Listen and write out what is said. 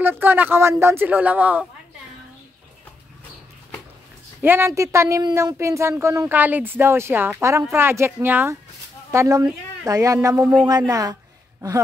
Ko, naka one down si Lola mo. Yan ang titanim ng pinsan ko nung college daw siya. Parang project niya. Tanom, ayan, namumunga na.